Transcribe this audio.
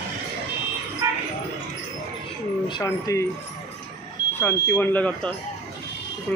शांतिवनला जातात.